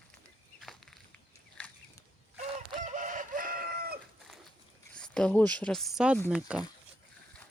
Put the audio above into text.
З того ж розсадника.